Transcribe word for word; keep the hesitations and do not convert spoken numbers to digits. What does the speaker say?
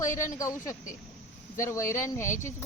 वैरण गाऊ शकते. जर वैरण न्यायचीच.